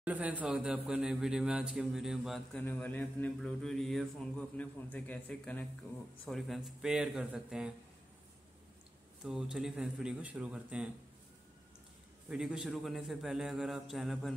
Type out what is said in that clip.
Hello friends, स्वागत है आपका नए वीडियो में। आज के हम वीडियो में बात करने वाले हैं अपने ब्लूटूथ ईयरफोन को अपने फ़ोन से कैसे connect, sorry friends, pair कर सकते हैं। तो चलिए फ्रेंड्स, वीडियो को शुरू करते हैं। वीडियो को शुरू करने से पहले अगर आप चैनल पर